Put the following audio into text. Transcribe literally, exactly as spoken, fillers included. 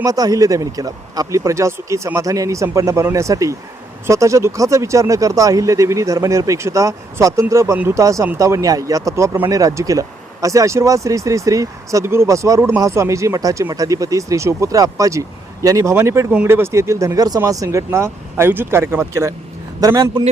माता अहिल्यादेवींनी केला. आपली प्रजा सुखी, समाधानी आणि संपन्न बनवण्यासाठी स्वतःच्या दुःखाचा विचार न करता अहिल्यादेवींनी धर्मनिरपेक्षता, स्वातंत्र्य, बंधुता, समता व न्याय या तत्वाप्रमाणे राज्य केलं, असे आशीर्वाद श्री श्री श्री सद्गुरू बसवारूढ महास्वामीजी मठाचे मठाधिपती श्री शिवपुत्र आप्पाजी यांनी भवानीपेठ घोंगडे वस्ती येथील धनगर समाज संघटना आयोजित कार्यक्रमात केलं. दरम्यान पुण्य.